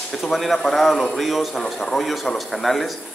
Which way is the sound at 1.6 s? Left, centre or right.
Centre.